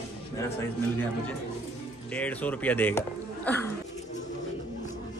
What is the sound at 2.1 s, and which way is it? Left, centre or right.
Speech, centre.